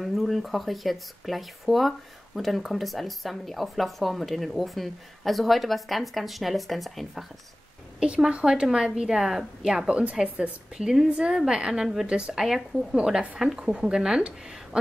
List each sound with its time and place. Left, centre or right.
0.0 s speech: centre
8.0 s a woman's voice: centre
12.4 s a woman's voice: centre